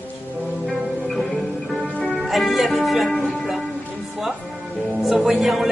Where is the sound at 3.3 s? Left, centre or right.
Centre.